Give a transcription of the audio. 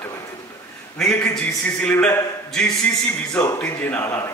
വരുത്തിയിട്ടുണ്ട്. നിങ്ങൾക്ക് GCCയിലൂടെ GCC visa obtain ചെയ്യുന്ന ആളാണെങ്കിൽ.